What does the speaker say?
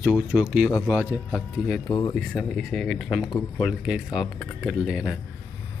चू चू की आवाज़ आती है तो इसे ड्रम को खोल के साफ कर लेना है।